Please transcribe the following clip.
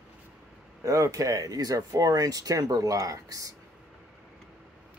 Okay, these are 4-inch timber locks.